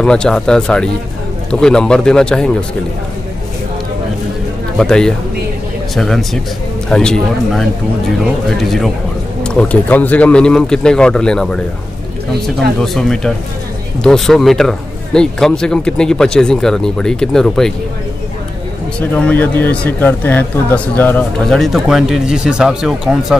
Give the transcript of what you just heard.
करना चाहता है साड़ी तो कोई नंबर देना चाहेंगे उसके लिए? बताइए। 76 हाँ जी। 4920804। ओके, कम से कम मिनिमम कितने का ऑर्डर लेना पड़ेगा? कम से कम 200 मीटर। 200 मीटर नहीं, कम से कम कितने की परचेजिंग करनी पड़ेगी, कितने रुपए की? कम से कम यदि ऐसे करते हैं तो 10,000 8,000, ये तो क्वांटिटी जिस हिसाब से वो कौन सा।